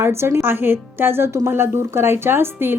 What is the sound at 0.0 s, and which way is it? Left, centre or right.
Speech, right.